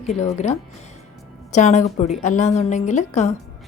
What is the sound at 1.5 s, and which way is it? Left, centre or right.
Speech, left.